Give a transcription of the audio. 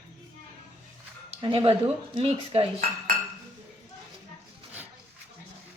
અને બધું મિક્સ કરીશું.